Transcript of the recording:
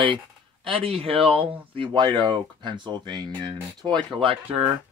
Eddie Hill, the White Oak, Pennsylvanian toy collector.